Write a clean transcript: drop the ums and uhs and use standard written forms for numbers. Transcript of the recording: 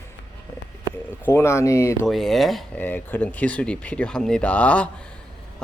고난이도의 그런 기술이 필요합니다.